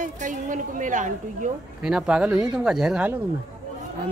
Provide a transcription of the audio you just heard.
कहीं मन को मेरा हंटू यो। कहीं ना पागल हुई तुमका जहर खा लो तुमने।